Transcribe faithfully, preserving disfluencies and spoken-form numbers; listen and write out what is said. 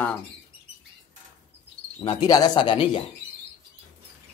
Una tira de esas de anillas.